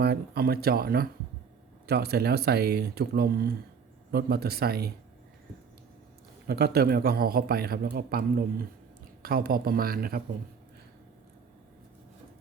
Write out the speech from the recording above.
เอามาเจาะเนาะ เจาะเสร็จแล้วใส่จุกลม รถมอเตอร์ไซค์ แล้วก็เติมแอลกอฮอล์เข้าไปครับ แล้วก็ปั๊มลม เข้าพอประมาณนะครับผม